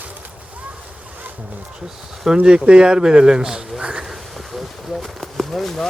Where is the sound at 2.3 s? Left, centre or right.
Right.